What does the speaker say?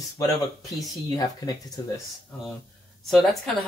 Whatever PC you have connected to this. So that's kind of